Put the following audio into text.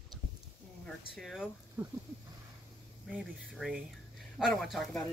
Or two, maybe three. I don't want to talk about it.